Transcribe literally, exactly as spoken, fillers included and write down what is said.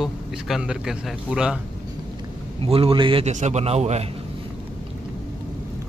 इसका अंदर कैसा है, पूरा भूल भुलैया जैसा बना हुआ है।